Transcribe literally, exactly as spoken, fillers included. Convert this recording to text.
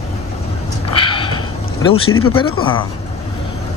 Lewu sili pepe ko.